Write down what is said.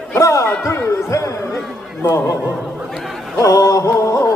하나, 둘, 셋. 너.